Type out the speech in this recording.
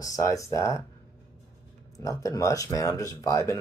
Besides that, nothing much, man. I'm just vibing.